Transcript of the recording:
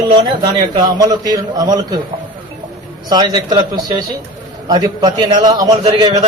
లోనే దాని యొక్క అమలుకు సాయశక్తులా కృషి చేసి అది ప్రతి నెల అమలు జరిగే విధంగా.